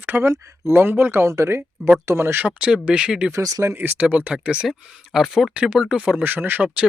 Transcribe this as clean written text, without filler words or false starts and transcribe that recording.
হবেন। Long ball কাউন্টারে বর্তমানে সবচেয়ে বেশি defence line stable থাকতেছে, আর 4-3-2 ফরমেশনে সবচেয়ে।